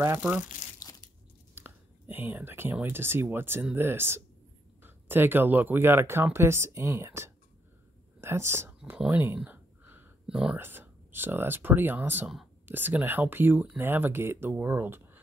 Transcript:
Wrapper. And I can't wait to see what's in this. Take a look. We got a compass, and that's pointing north. So that's pretty awesome. This is going to help you navigate the world.